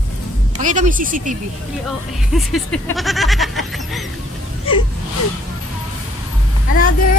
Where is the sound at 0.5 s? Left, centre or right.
Right.